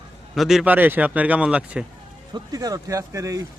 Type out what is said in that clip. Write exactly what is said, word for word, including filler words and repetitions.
নদীর পাড়ে এসে আপনার কেমন লাগছে? সত্যিকার অর্থে আজকের এই।